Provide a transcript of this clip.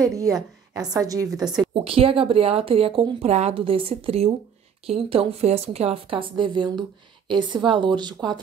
Seria essa dívida? O que a Gabriela teria comprado desse trio que então fez com que ela ficasse devendo esse valor de